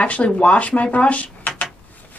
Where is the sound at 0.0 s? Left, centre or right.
Left.